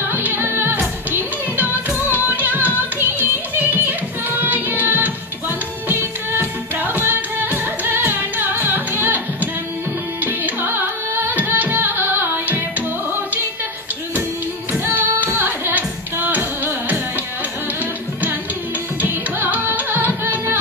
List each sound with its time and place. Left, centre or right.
0.1 s music: right
14.7 s music: right
18.9 s music: right